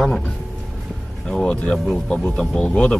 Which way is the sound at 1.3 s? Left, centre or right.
Centre.